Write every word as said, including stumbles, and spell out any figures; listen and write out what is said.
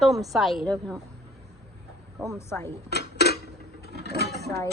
ต้มใส่เด้อพี่น้อง ต้มใส่ ต้มใส่